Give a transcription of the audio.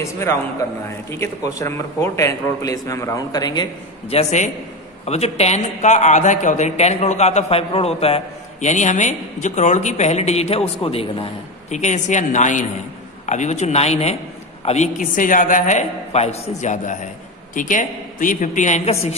में राउंड करना है। ठीक है, तो question number 4 10 crore place में हम राउंड करेंगे। जैसे अब बच्चों 10 का आधा क्या होता है, 10 करोड़ का आधा 5 करोड़ होता है, यानी हमें जो करोड़ की पहली डिजिट है उसको देखना है। ठीक है, जैसे यहाँ 9 है, अभी बच्चों 9 है, अब ये किससे ज्यादा है, 5 से ज्यादा है। ठीक है, तो ये 59 का 6।